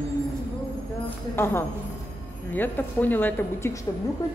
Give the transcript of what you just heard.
Ага. Я так поняла, это бутик, чтобы нюхать.